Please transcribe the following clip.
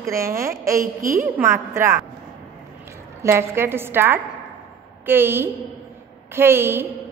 रहे हैं ऐ की मात्रा। Let's get start. केई, खेई।